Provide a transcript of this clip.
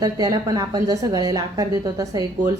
तर त्याला पण आपण जसं गळ्याला आकार देतो तसा एक गोल.